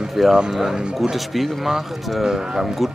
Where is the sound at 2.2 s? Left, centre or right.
Right.